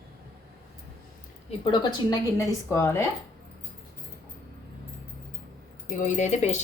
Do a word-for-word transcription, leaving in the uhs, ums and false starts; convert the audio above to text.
ఇప్పుడు ఒక చిన్న గిన్నె తీసుకోవాలి. ఇగో ఇదైతే పేస్ట్.